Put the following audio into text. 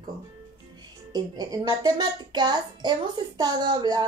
En matemáticas hemos estado hablando.